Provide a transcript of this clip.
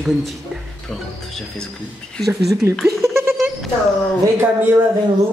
Bandida. Pronto, já fez o clipe. Já fiz o clipe. Então, vem Camila, vem Lu.